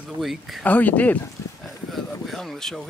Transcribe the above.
The week. Oh, you did? We hung the show.